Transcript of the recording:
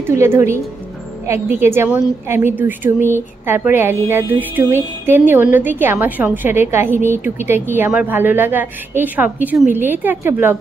তুলে ধরি। একদিকে যেমন আমি দুষ্টুমি, তারপরে অ্যালিনার দুষ্টুমি, তেমনি অন্যদিকে আমার সংসারের কাহিনী, টুকিটাকি আমার ভালো লাগা, এই সব কিছু মিলিয়েই তো একটা ব্লগ।